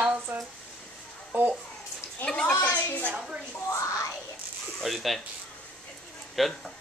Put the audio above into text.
Allison. Oh. Why? What do you think? Good?